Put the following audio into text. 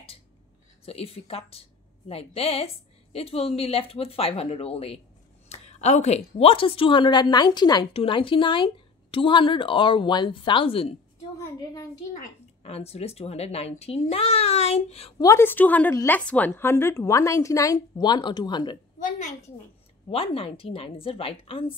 So if we cut like this, it will be left with 500 only. Okay, what is 299? 299, 200 or 1000? 299. Answer is 299. What is 200 less 1? 100, 199, 1 or 200? 199. 199 is the right answer.